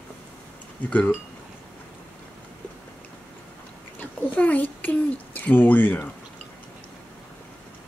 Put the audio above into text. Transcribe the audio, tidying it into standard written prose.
いける。 5本一気にいっちゃう。おお、いいね。